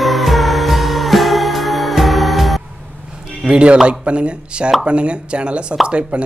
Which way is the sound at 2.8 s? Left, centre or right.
Right.